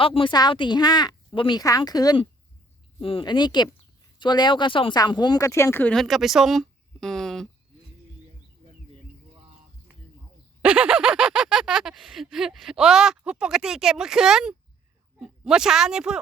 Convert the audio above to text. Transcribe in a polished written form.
ออกมื้อเช้าตี 5บ่มีค้างคืน อันนี้เก็บชัวแล้วก็2-3 หุ่มก็เที่ยงคืนเพิ่นก็ไปส่ง โอ้ปกติเก็บเมื่อคืน เมื่อเช้านี่ผู้